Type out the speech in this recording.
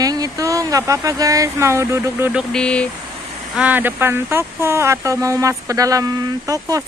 Itu nggak apa-apa guys, mau duduk-duduk di depan toko atau mau masuk ke dalam toko.